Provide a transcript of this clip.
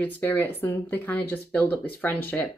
Spirits, and they kind of just build up this friendship.